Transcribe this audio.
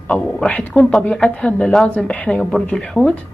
أو راح تكون طبيعتها إنه لازم إحنا يا برج الحوت.